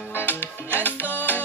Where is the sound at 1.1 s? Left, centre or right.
Left.